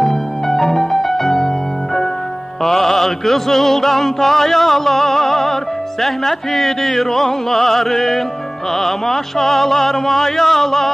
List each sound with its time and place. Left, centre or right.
0.0 s music: centre
2.6 s music: centre